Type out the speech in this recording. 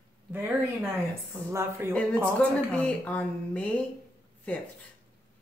Very nice. Yes. Love for you And it's going to be on May 5th.